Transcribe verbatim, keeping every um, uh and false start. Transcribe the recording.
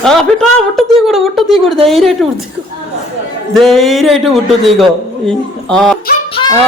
ആ വിട്ടാ, മുട്ടത്തീ കൂടെ, മുട്ടത്തീ കൂടെ, ധൈര്യമായിട്ട് മുട്ടിക്കോ, ധൈര്യമായിട്ട് മുട്ടുത്തീക്കോ. ആ. ആ.